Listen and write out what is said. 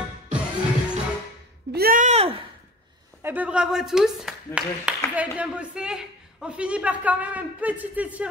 Bien. Eh ben bravo à tous. Vous avez bien bossé. On finit par quand même un petit étirement.